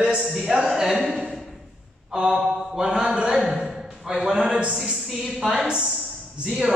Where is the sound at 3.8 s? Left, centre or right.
Centre.